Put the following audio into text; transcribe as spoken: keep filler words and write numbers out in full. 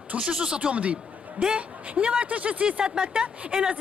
Turşusu satıyor mu diyeyim? De, ne var turşu suyu satmakta? En az.